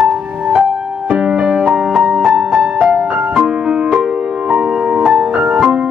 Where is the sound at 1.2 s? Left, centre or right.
Right.